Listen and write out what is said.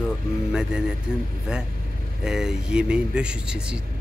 Medeniyetin ve yemeğin 500 çeşit.